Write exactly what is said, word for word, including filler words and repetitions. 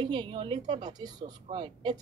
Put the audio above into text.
Ẹ̀yin èèyàn lé, tẹ́ bá ti subscribe, ẹ.